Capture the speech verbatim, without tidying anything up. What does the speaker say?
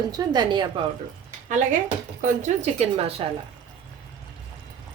కొంచెం ధనియా పౌడరు, అలాగే కొంచెం చికెన్ మసాలా.